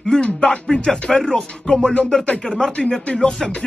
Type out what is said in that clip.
Lean back, pinches perros, como el Undertaker Martinetti los entierro.